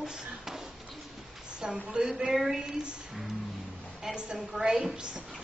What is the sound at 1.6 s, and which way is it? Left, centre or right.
Speech, right.